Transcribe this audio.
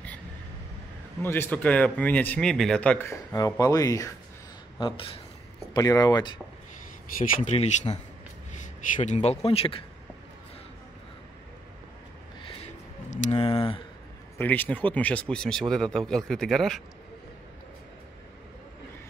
Ну, здесь только поменять мебель, а так полы их отполировать. Все очень прилично. Еще один балкончик. Приличный вход. Мы сейчас спустимся в вот этот открытый гараж.